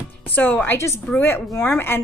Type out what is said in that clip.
So I just brew it warm, and